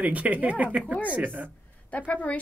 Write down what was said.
many games. Yeah, of course. Yeah. That preparation.